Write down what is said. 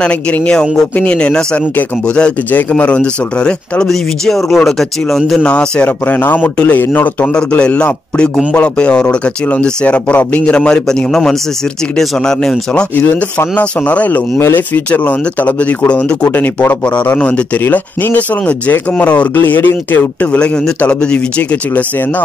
நினைக்கிறீங்க, உங்க ஒப்பீனியன் என்ன சார்னு கேட்கும்போது அதுக்கு ஜெயக்குமார் வந்து சொல்றாரு, தளபதி விஜய் அவர்களோட கட்சியில வந்து நான் சேரப்போறேன், நான் மட்டும் இல்லை என்னோட தொண்டர்கள் எல்லாம் அப்படியே கும்பலா போய் அவரோட கட்சியில வந்து சேரப்போறோம் அப்படிங்கிற மாதிரி பாத்தீங்கன்னா மனுஷன் சிரிச்சுக்கிட்டே சொன்னார்னே வந்து சொல்லலாம். இது வந்து ஃபன்னா சொன்னாரா இல்ல உண்மையிலே ஃபியூச்சர்ல வந்து தளபதி கூட வந்து கூட்டணி போட போறாரான்னு வந்து தெரியல. நீங்க சொல்லுங்க, ஜெயக்குமார் அவர்கள் ஏடிஎம்கே விட்டு விலகி வந்து தளபதி விஜய் கட்சியில சேர்ந்தா